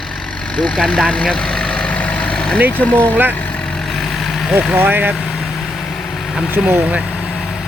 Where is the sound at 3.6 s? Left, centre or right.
Centre.